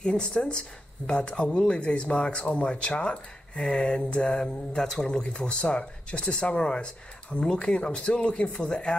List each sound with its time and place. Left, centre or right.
0.0 s speech: left
5.2 s speech: left